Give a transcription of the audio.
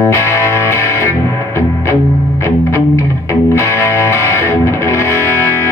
(no speech)